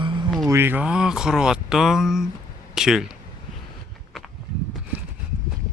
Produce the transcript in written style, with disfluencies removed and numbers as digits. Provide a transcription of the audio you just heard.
우리가 걸어왔던 길.